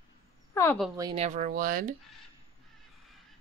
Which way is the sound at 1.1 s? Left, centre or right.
Right.